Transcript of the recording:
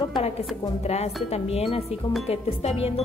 Para que se contraste también, así como que te está viendo.